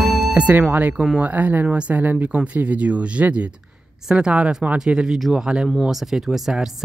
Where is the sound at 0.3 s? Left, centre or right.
Right.